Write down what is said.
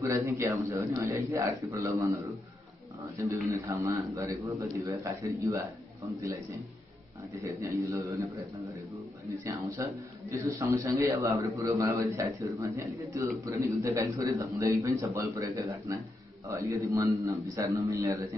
कुरा चाहिँ के आउँछ भने अहिले अलिकति आर्थिक प्रलोभनहरू चाहिँ विभिन्न ठाउँमा गरेको, कतिपय खास गरी युवा पङ्क्तिलाई चाहिँ त्यसरी चाहिँ अलिकति लोभ्याउने प्रयत्न गरेको भन्ने चाहिँ आउँछ। त्यसको सँगसँगै अब हाम्रो पूर्व माओवादी साथीहरूमा चाहिँ अलिकति त्यो पुरानो युद्धकालीन थोरै धमधमी पनि छ, बल प्रयोगका घटना, अब अलिकति मन विचार नमिल्नेहरूलाई चाहिँ।